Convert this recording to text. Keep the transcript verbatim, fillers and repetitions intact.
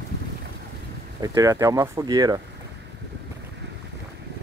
Vai ter até uma fogueira.